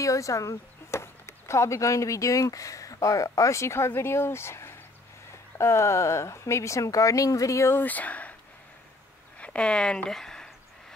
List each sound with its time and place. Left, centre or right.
0.0 s speech: left
1.0 s speech: left
7.7 s speech: left
9.4 s speech: left
10.0 s a sound: centre